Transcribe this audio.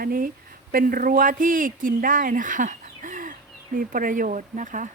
อันนี้เป็นรั้วที่กินได้นะคะ มีประโยชน์นะคะ